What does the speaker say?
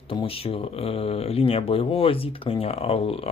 Тому що лінія бойового зіткнення,